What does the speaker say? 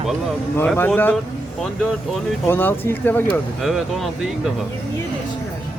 Vallahi Normalde hep 14, 14, 13. 16 ilk defa gördük. Evet, 16 ilk defa. 20'ye de çıkar.